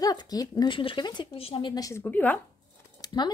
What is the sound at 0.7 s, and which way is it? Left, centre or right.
Speech, left.